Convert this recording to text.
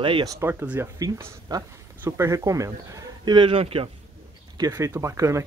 Geleias, tortas e afins, tá? Super recomendo. E vejam aqui, ó, que efeito bacana.